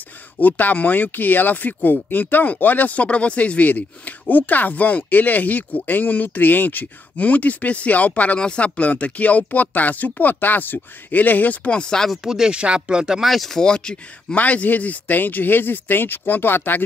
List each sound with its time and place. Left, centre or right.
0.4 s speech: left; by 12.2 s centre
12.2 s speech: centre; by 16.8 s left